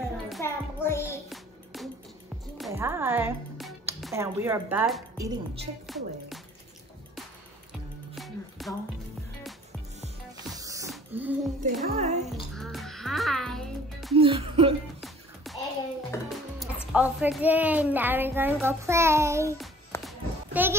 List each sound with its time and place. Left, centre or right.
0.3 s music: centre
2.5 s speech: centre
8.1 s music: centre
10.5 s music: centre
11.9 s speech: centre
12.5 s music: centre
14.1 s speech: centre
15.0 s music: centre
16.1 s speech: centre
19.9 s a sound: centre